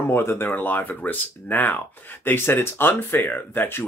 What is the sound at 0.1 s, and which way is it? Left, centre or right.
Speech, left.